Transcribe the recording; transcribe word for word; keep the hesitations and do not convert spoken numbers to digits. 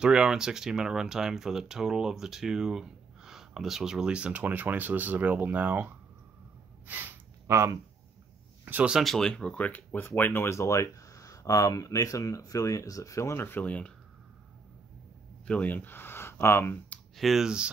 Three hour and sixteen minute runtime for the total of the two. Um, this was released in twenty twenty, so this is available now. Um, so essentially, real quick, with White Noise the Light, um, Nathan Fillion, is it Fillion or Fillion? Fillion. Um, his